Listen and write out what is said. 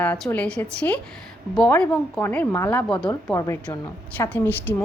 চলে এসেছি বর এবং কনের মালা বদল পর্বের জন্য, সাথে মিষ্টি।